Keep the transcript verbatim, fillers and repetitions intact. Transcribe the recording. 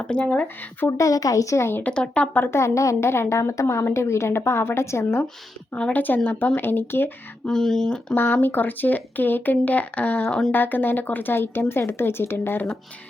അപ്പം ഞങ്ങൾ ഫുഡൊക്കെ കഴിച്ച് കഴിഞ്ഞിട്ട് തൊട്ടപ്പുറത്ത് തന്നെ എന്റെ രണ്ടാമത്തെ മാമന്റെ വീടുണ്ട്. അപ്പോൾ അവിടെ ചെന്നു. അവിടെ ചെന്നപ്പം എനിക്ക് മാമി കുറച്ച് കേക്കിന്റെ ഉണ്ടാക്കുന്നതിന്റെ കുറച്ച് ഐറ്റംസ് എടുത്ത് വെച്ചിട്ടുണ്ടായിരുന്നു.